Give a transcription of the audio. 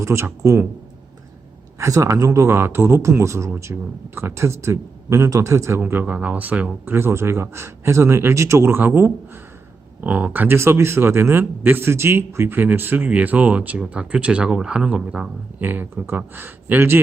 도 작고 해선 안정도가 더 높은 것으로 지금 테스트 몇 년 동안 테스트 해본 결과 나왔어요. 그래서 저희가 해선은 LG 쪽으로 가고 간접 서비스가 되는 넥스지 VPN을 쓰기 위해서 지금 다 교체 작업을 하는 겁니다. 예, 그러니까 LG.